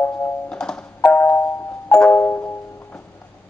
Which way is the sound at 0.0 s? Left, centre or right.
Centre.